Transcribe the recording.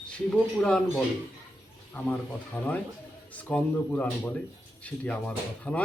শিবপুরাণ বলে, আমার কথা নয়। স্কন্দপুরাণ বলে, সেটি আমার কথা নয়।